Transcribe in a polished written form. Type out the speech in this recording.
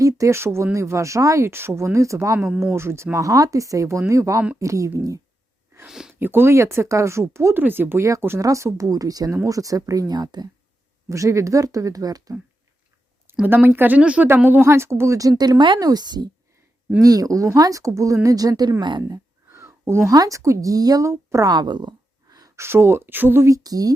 Те, що вони вважають, що вони з вами можуть змагатися і вони вам рівні. І коли я це кажу подрузі, бо я кожен раз обурююся, я не можу це прийняти. Вже відверто-відверто. Вона мені каже: "Ну що там, у Луганську були джентльмени усі?" Ні, у Луганську були не джентльмени. У Луганську діяло правило, що чоловіки